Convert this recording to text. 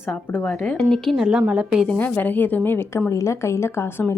சாப்பிடுவார். இன்றைக்கி நல்லா மழை பெய்யுதுங்க. விறகு எதுவுமே வைக்க முடியல, கையில் காசும்.